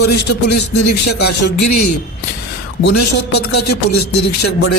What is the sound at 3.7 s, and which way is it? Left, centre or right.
Speech, left.